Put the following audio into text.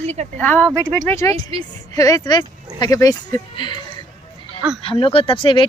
आओ बैठ बैठ बैठ बैठ बैठ बैठ आगे बैठ। हम लोग को तब से वेट।